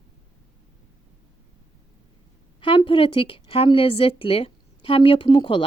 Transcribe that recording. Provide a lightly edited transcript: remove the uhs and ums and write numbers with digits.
Hem pratik hem lezzetli hem yapımı kolay.